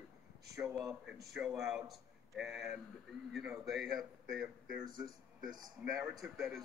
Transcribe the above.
Show up and show out. And, you know, there's this narrative that is.